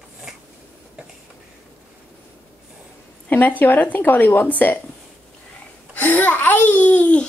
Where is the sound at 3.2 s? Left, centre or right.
Left.